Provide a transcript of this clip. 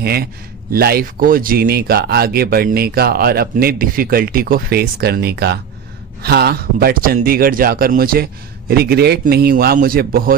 हैं लाइफ को जीने का, आगे बढ़ने का और अपने डिफ़िकल्टी को फेस करने का। हाँ, बट चंडीगढ़ जाकर मुझे रिग्रेट नहीं हुआ, मुझे बहुत।